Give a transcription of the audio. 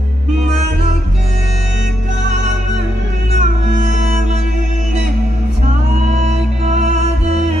மனம் கேட்காமல் நான் வந்தேன் சாய்க்காதே.